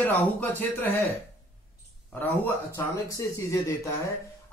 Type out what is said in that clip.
राहु का क्षेत्र है, राहु अचानक से चीजें देता है।